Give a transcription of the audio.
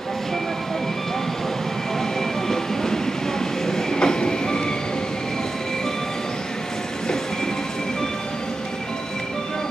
立ち止まったりしないよう、お忘れ物ご協力をよろしくお願いします。